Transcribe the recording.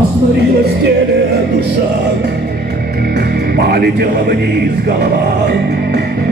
Растворилась в теле душа, полетела вниз голова.